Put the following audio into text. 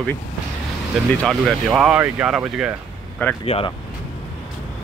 भी जल्दी चालू रहती है। वाह 11 बज गए, करेक्ट 11।